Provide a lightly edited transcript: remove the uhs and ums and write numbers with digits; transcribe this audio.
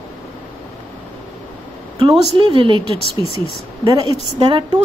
Closely related species. There are two